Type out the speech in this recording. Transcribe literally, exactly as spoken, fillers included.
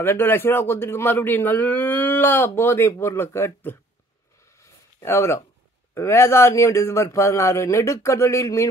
ரெண்டு லட்ச ரூபா கொடுத்துட்டு மறுபடியும் நல்லா போதைப் பொருளை கேட்டு. அப்புறம் வேதாரண்யம் டிசம்பர் பதினாறு நெடுக்கடலில் மீன்.